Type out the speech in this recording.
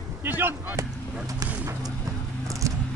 Yes, Jon!